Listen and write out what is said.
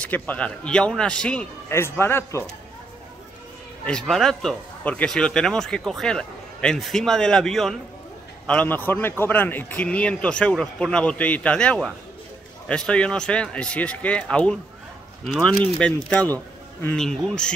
Que pagar. Y aún así es barato. Es barato, porque si lo tenemos que coger encima del avión, a lo mejor me cobran 500 euros por una botellita de agua. Esto yo no sé si es que aún no han inventado ningún